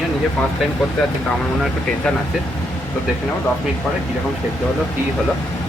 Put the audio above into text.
নিজে first time করতে যাচ্ছি, তো আমার মনে হয় একটু টেনশন আছে। তো দেখে নেবো 10 মিনিট পরে কীরকম সেদ্ধ হলো, কী হলো।